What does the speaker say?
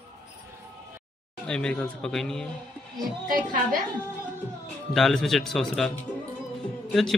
अरे मेरे ख्याल से पका ही नहीं है। एक का खाबे। डाल इसमें चटनी सॉस डाल। ये तो।